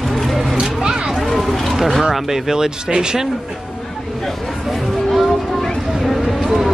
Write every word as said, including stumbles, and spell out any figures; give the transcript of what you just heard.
The Harambe Village Station.